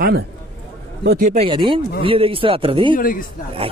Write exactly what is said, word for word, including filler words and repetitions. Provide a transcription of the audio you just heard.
Qani? Bu tepaga deng, video registrator deng. Video registrator.